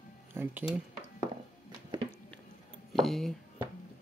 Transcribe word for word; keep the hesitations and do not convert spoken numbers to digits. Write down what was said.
Aquí. Y.